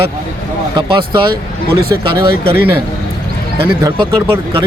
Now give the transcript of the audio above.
તપાસ થાય, પોલીસે કાર્યવાહી કરીને એની ધરપકડ પર કરી.